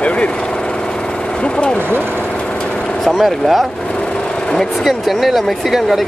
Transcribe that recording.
எப்படி இருக்கு? சூப்பராக இருக்கு, செம்மையாக இருக்குல்ல? மெக்சிகன், சென்னையில் மெக்சிகன் கடைக்கு.